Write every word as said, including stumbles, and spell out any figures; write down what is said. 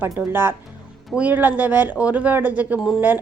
பட்டுள்ளார். உயிரிழந்தவர் ஒரு வருடத்துக்கு முன்னர்.